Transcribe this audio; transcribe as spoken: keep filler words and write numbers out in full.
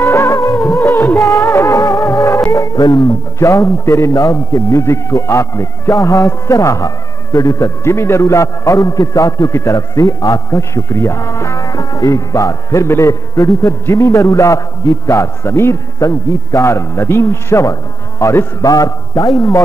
Film जान तेरे नाम के म्यूजिक को आपने चाहा सराहा। प्रोड्यूसर जिमी नरूला और उनके साथियों की तरफ से आपका शुक्रिया। एक बार फिर मिले प्रोड्यूसर जिमी नरूला, गीतकार समीर, संगीतकार नदीम श्रवण और इस बार टाइम।